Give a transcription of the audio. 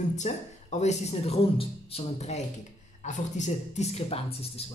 Münze, aber es ist nicht rund, sondern dreieckig. Einfach diese Diskrepanz ist das Wort.